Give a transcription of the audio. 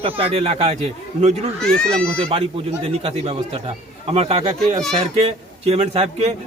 প্যাডে লেখা আছে নজরুল টু ইসলাম ঘোষের বাড়ি পর্যন্ত নিকাশি ব্যবস্থাটা। আমার কাকাকে আর স্যারকে, চেয়ারম্যান সাহেবকে।